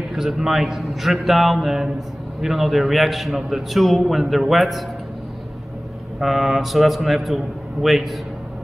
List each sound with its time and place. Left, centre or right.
0.1 s a man's voice: centre
6.1 s a man's voice: centre